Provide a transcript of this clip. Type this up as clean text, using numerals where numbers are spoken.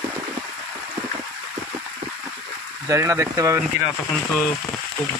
জানি না দেখতে পাবেন কিনা, তখন তো খুব।